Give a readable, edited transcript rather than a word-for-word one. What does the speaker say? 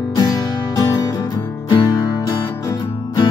(no speech)